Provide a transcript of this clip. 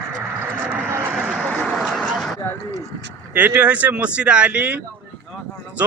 এইটা হচ্ছে মসজিদ আলী।